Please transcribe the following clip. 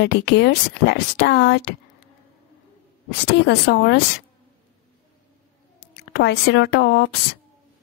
Ready kids, let's start. Stegosaurus, Triceratops.